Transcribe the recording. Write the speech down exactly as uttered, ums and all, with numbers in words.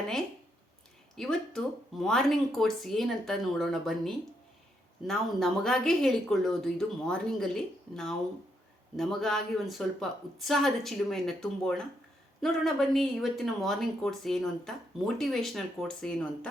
ಇವತ್ತು morning quotes ಏನಂತ ನೋಡೋಣ ಬನ್ನಿ. ನಾವು ನಮಗಾಗೇ ಹೇಳಿಕೊಳ್ಳೋದು ಇದು. ಮಾರ್ನಿಂಗಲ್ಲಿ ನಾವು ನಮಗಾಗಿ ಒಂದು ಸ್ವಲ್ಪ ಉತ್ಸಾಹದ ಚಿಲುಮೆಯನ್ನು ತುಂಬೋಣ. ನೋಡೋಣ ಬನ್ನಿ ಇವತ್ತಿನ ಮಾರ್ನಿಂಗ್ ಕೋಟ್ಸ್ ಏನು ಅಂತ, ಮೋಟಿವೇಶ್ನಲ್ ಕೋಟ್ಸ್ ಏನು ಅಂತ.